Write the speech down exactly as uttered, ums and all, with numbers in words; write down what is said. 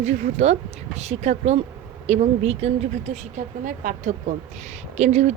কেন্দ্রীভূত শিক্ষাক্রম এবং বিকেন্দ্রীভূত শিক্ষাক্রমের পার্থক্য। কেন্দ্রীভূত।